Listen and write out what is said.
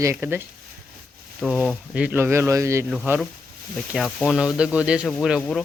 જાય કદાચ. તો જેટલો વહેલો આવી જાય એટલું સારું. બાકી આ ફોન હવે દગો દેશે પૂરેપૂરો.